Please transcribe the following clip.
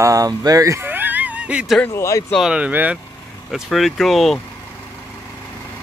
He turned the lights on it, man. That's pretty cool.